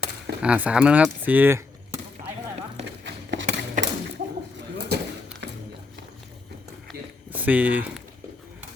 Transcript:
3แล้วนะครับ 4 4